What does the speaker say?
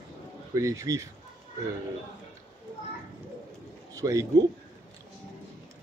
Que les Juifs soient égaux.